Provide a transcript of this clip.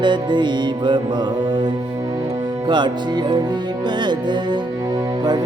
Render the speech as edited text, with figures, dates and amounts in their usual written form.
தெய்வமாய் காட்சி அளிப்பது.